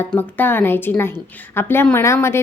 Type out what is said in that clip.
आणायची नाही. आपल्या मनामध्ये.